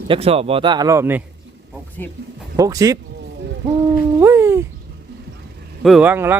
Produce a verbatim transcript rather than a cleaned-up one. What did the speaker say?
จักสอบบอต้ารอบนี่ หกสิบ หกสิบโอ้ย เออวางลัง.